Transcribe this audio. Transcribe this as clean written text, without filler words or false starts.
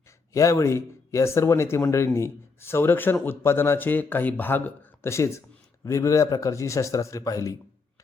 यावेळी या सर्व नेतेमंडळींनी संरक्षण उत्पादनाचे काही भाग तसेच वेगवेगळ्या प्रकारची शस्त्रास्त्रे पाहिली.